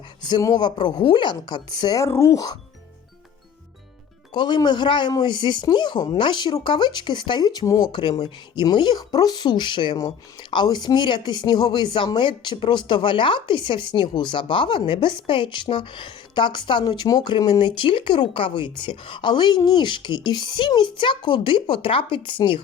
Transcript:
Зимова прогулянка – це рух. Коли ми граємо зі снігом, наші рукавички стають мокрими, і ми їх просушуємо. А ось міряти сніговий замет чи просто валятися в снігу – забава небезпечна. Так стануть мокрими не тільки рукавиці, але й ніжки, і всі місця, куди потрапить сніг.